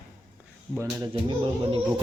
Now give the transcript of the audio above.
બને એટલે જમી બરોબરની ભૂખ.